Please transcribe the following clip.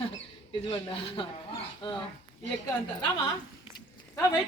యజమాని ఈ ఎక్క అంత రామా రా బయట.